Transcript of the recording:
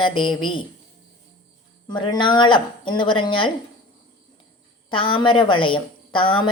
ദേവി. മൃണാളം എന്ന് പറഞ്ഞാൽ താമരവളയം.